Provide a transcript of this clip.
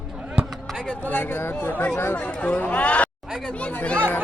দেখা যাক, দেখা যাক, গোল দেখা যাক।